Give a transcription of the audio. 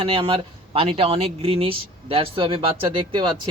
এখানে আমার পানিটা অনেক গ্রিনিশ, that's আমি বাচ্চা দেখতে পাচ্ছি।